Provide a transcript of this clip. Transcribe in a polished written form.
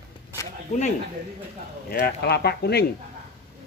Kuning. Ya, kelapa kuning.